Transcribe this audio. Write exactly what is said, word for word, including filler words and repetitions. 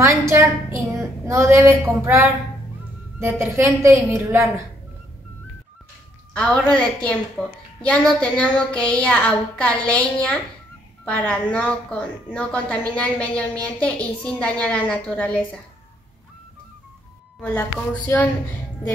Manchan y no debes comprar detergente y virulana. Ahorro de tiempo. Ya no tenemos que ir a buscar leña para no, con, no contaminar el medio ambiente y sin dañar la naturaleza. La cocción de